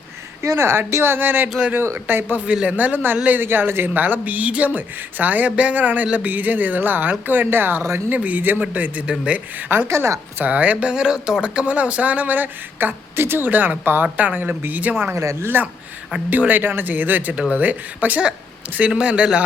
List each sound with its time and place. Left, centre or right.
0.4 s speech: right
2.5 s speech: right
9.6 s speech: right
9.9 s a woman's voice: right
10.4 s speech: right
15.1 s speech: right
15.4 s speech: right